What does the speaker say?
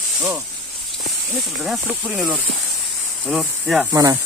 Oh, ini sebenarnya struktur ini, Lur. Lur, ya. Mana?